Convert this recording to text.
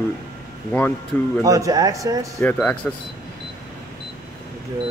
1, 2, and then to access? Yeah, to access.